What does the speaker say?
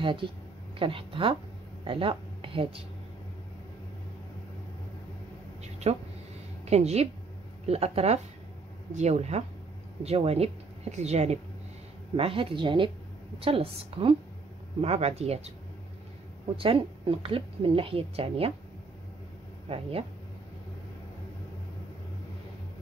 هادي كنحطها على هادي، شفتوا؟ كنجيب الأطراف ديالها، الجوانب، هاد الجانب مع هاد الجانب، وتنلصقهم مع بعضياتهم وتنقلب من الناحية الثانية. ها هي.